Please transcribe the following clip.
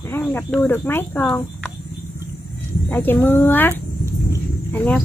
Nãy em gặp đuôi được mấy con. Tại trời mưa á, thành ra.